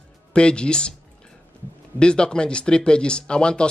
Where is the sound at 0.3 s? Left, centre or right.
Left.